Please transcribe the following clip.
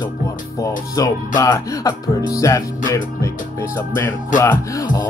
The waterfalls, oh my. I'm pretty savage, made her make a face, I made her cry.